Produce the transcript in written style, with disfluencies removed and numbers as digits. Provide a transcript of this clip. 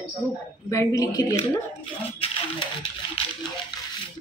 वो बैंड भी लिख के दिया था ना।